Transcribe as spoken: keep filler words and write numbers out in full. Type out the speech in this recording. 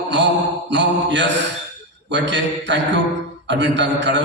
No, no, yes, okay, thank you அப்படின்ட்டாங்க. கடவுள்.